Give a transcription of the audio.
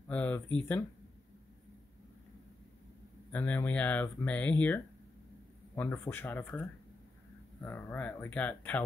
Of Ethan. And then we have May here. Wonderful shot of her. All right, we got